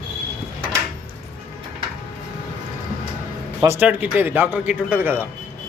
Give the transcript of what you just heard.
First aid kit ఏది? Doctor kit ఉంటుంది కదా.